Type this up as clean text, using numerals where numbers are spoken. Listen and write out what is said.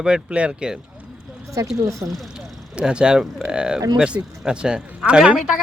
Favourite player কে? সাকিব আল হাসান। আচ্ছা, আর আর মুশফিক। আচ্ছা, তামিম?